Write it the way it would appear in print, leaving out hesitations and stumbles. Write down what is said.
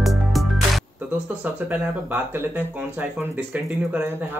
तो दोस्तों सबसे पहले यहाँ पे बात कर लेते हैं कौन सा आईफोन डिसकंटिन्यू करा जाता है। यहाँ।